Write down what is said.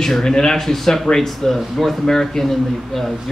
And it actually separates the North American and the